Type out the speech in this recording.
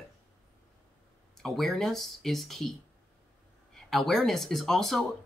Awareness is key. Awareness is also